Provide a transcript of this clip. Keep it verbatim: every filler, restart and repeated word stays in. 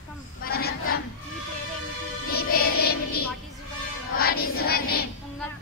వనక్కం. నీ పేరేమిటి? నీ పేరేమిటి? What is your name? What is your name? உங்கள்.